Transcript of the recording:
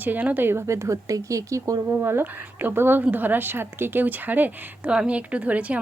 জানো তো এইভাবে ধরতে গিয়ে কি করব বলো, তবুও ধরার স্বাদ কি কেউ ছাড়ে? তো আমি একটু ধরেছি।